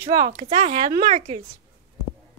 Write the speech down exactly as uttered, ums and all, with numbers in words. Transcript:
Draw, 'cause I have markers.